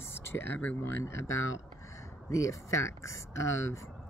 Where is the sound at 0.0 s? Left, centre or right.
Left.